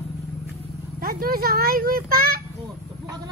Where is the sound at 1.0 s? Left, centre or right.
Right.